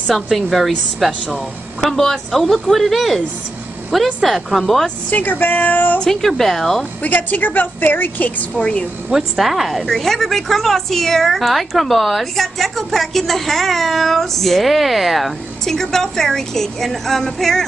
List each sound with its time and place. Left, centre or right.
0.1 s a woman's voice: centre
5.1 s a woman's voice: left
6.0 s a woman's voice: centre
7.0 s a woman's voice: left
9.1 s a woman's voice: centre